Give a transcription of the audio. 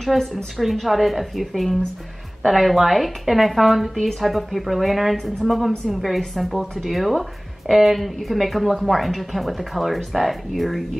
Pinterest and screenshotted a few things that I like, and I found these type of paper lanterns, and some of them seem very simple to do, and you can make them look more intricate with the colors that you're